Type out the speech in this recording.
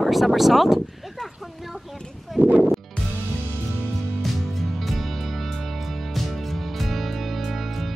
Or somersault. It's a no-handed flip.